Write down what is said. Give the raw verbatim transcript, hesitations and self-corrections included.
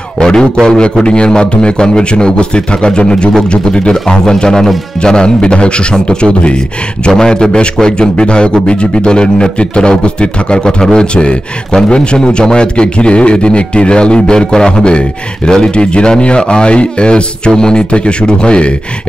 Audio call recording এর মাধ্যমে কনভেনশনে উপস্থিত থাকার জন্য যুবক যুবতীদের আহ্বান জানানো জানান বিধায়ক সুশান্ত চৌধুরী। জমায়েতে বেশ কয়েকজন বিধায়ক ও বিজেপি দলের নেতৃত্বরা উপস্থিত থাকার কথা রয়েছে। কনভেনশন ও জমায়েতকে ঘিরে এদিন একটি র্যালি বের করা হবে। র্যালিটি জিরানিয়া I S Chowmuhani থেকে শুরু হয়ে।